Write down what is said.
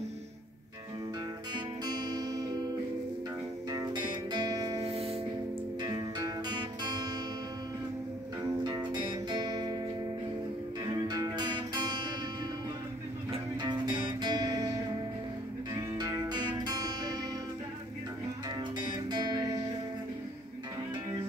(no speech)